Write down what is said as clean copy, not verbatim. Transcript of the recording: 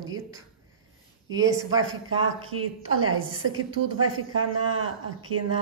Bonito. E esse vai ficar aqui, aliás, isso aqui tudo vai ficar aqui.